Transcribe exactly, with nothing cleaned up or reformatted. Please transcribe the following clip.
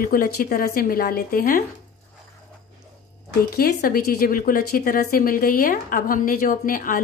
बिल्कुल अच्छी तरह से मिला लेते हैं। देखिए सभी चीज़ें बिल्कुल अच्छी तरह से मिल गई है। अब हमने जो अपने आलू